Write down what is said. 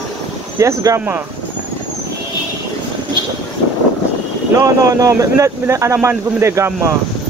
Yes, Grandma. No, no, no. Me not, and a man for me there, Grandma.